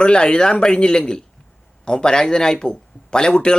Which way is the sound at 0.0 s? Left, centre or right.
Centre.